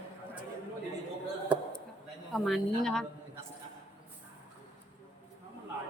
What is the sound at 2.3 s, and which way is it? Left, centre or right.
Speech, centre.